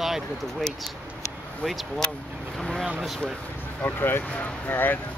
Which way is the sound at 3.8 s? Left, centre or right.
Left.